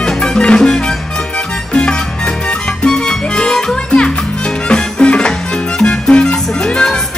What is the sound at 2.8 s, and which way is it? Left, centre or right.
Music, centre.